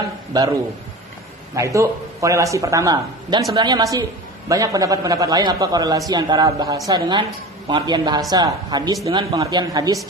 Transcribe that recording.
Baru. Nah, itu korelasi pertama. Dan sebenarnya masih banyak pendapat-pendapat lain apa korelasi antara bahasa dengan pengertian bahasa, hadis dengan pengertian hadis.